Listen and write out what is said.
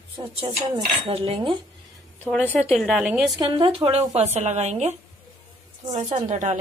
अच्छे से मिक्स कर लेंगे। थोड़े से तिल डालेंगे इसके अंदर, थोड़े ऊपर से लगाएंगे, थोड़ा सा अंदर डालेंगे।